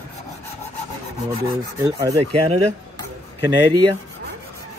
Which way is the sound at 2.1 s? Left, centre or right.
Centre.